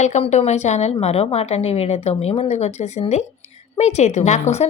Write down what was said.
Welcome to my channel. మరో మాట అండి వీడియోతో మీ ముందుకు వచ్చేసింది మీ చేతు. నా కోసం.